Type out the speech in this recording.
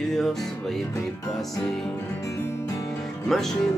Вез боеприпасы. Машина.